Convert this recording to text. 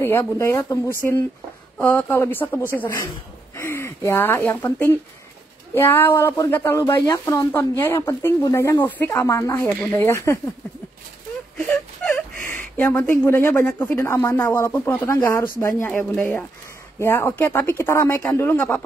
Ya Bunda ya, tembusin kalau bisa tembusin ya, yang penting ya walaupun gak terlalu banyak penontonnya, yang penting bundanya ngefik amanah ya Bunda ya. Yang penting bundanya banyak ngefik dan amanah, walaupun penontonnya nggak harus banyak ya Bunda ya. Ya oke, tapi kita ramaikan dulu nggak apa-apa.